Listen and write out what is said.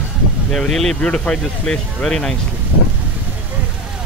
They have really beautified this place very nicely.